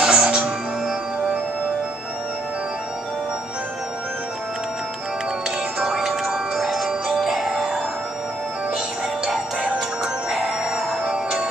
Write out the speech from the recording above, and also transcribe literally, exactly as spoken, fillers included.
Devoid of a breath in the air, even death failed to compare.